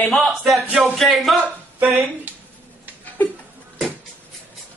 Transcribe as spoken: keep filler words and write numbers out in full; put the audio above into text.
Up. Step your game up, thing.